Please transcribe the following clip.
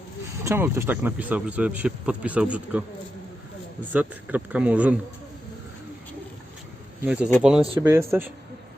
Czemu ktoś tak napisał, że się podpisał brzydko? Z. Murzyn. No i co, zadowolony z siebie jesteś?